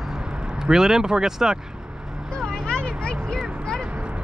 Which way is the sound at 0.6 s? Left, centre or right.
Centre.